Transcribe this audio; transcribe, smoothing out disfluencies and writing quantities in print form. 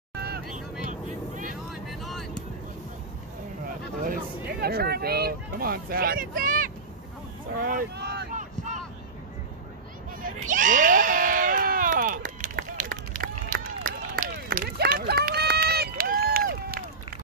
All right, boys. There you go, There we go. Come on, Zach. Shoot it, Zach! It's all right. Yeah! Yeah! Good job, Colin! Woo!